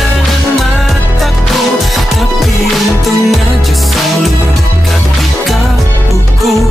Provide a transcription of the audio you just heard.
Mataku, tapi untung aja selalu dekat di kalbuku.